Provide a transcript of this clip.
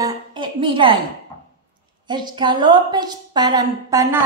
Mirai, escalopes para empanar.